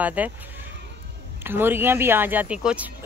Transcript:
बात है, मुर्गियां भी आ जाती कुछ।